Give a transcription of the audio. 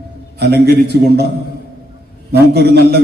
അലങ്കരിച്ചുകൊണ്ട് നമുക്കൊരു നല്ല